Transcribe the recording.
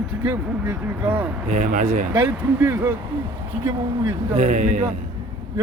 지켜보고 계시니까 예, 맞아요. 나의 등 뒤에서 지켜보고 계시잖아요. 예, 그러니까.